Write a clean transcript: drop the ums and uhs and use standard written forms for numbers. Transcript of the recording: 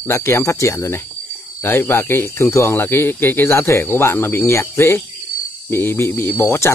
Đã kém phát triển rồi này. Đấy, và cái thường thường là cái giá thể của bạn mà bị nghẹt rễ, bị bó chặt.